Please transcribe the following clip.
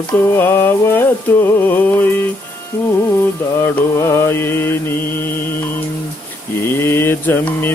तो आवतोय ऊ दाडो आयेनी। ये जमी।